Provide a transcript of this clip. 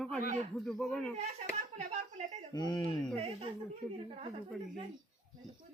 Photo बघा ना. हम्म. फोटो काढले.